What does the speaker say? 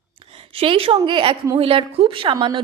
সেই সঙ্গে এক মহিলার খুব সামান্য।